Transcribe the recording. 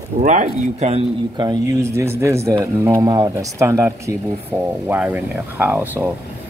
Right, you can use this. This is the normal, the standard cable for wiring a house or